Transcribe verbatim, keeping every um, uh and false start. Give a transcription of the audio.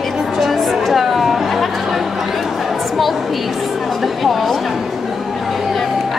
It's just a small piece of the whole.